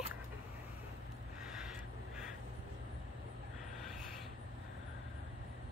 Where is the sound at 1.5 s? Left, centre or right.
Centre.